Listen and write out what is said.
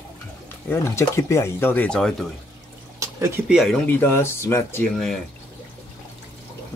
哎，两只吸壁鱼到底会走去佗？彼吸壁鱼拢味道啥物精的？